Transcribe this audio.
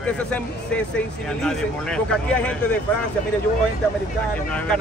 Que se sensibilice, porque aquí hay gente de Francia, mire, yo veo gente americana,